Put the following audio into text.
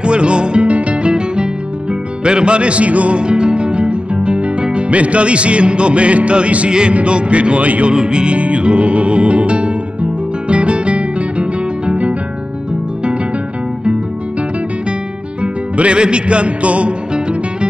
Recuerdo permanecido me está diciendo que no hay olvido. Breve mi canto.